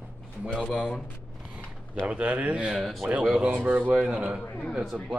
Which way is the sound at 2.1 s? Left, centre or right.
Right.